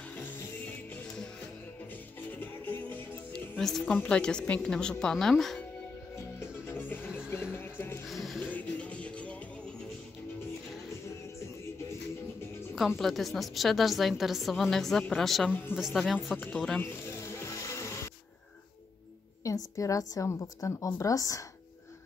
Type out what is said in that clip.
Jest w komplecie z pięknym żupanem. Komplet jest na sprzedaż, zainteresowanych zapraszam, wystawiam fakturę. Inspiracją był ten obraz.